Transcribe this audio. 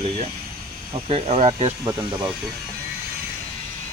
લઈએ. ઓકે, હવે આ ટેસ્ટ બટન દબાવશું.